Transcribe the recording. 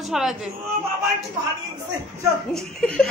সরাই দে। বাবা কি ভারী।